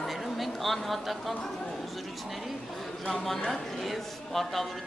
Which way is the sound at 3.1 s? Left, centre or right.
Centre.